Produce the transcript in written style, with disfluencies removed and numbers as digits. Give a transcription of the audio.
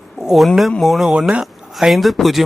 13150.